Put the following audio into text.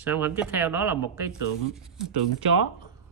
Sản phẩm tiếp theo đó là một cái tượng chó.